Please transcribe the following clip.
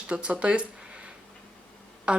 To co to jest?